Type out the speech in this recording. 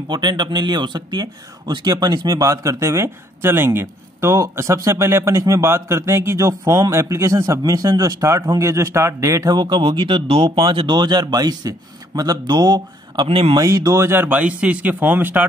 Important अपने लिए हो सकती है, उसकी अपन इसमें बात करते हुए चलेंगे। तो सबसे पहले अपन इसमें बात करते हैं कि जो form application submission जो स्टार्ट होंगे, जो स्टार्ट डेट है वो कब होगी, तो 2/5/2022 से, मतलब 2 अपने मई 2022 से इसके फॉर्म स्टार्ट।